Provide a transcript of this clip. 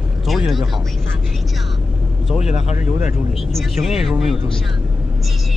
走起来就好，走起来还是有点助力，就停的时候没有助力。